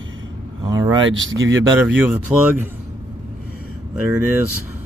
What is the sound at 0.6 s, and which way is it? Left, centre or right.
Speech, centre.